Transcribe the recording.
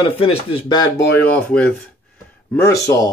I'm going to finish this bad boy off with Myrsol.